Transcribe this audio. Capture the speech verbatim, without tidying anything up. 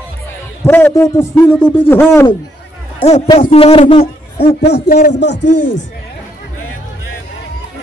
Produtos Filho do Big Holland. É Parque Aras, é Parque Aras Martins.